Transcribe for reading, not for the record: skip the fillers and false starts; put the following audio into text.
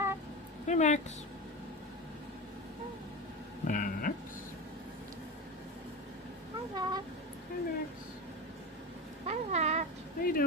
Hey, Max. Max. Hi, Max. Hi, Max. Hi, Max. How you doing?